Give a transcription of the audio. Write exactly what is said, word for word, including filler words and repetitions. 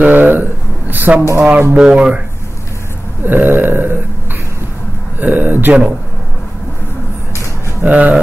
Uh, some are more uh, uh, general. Uh,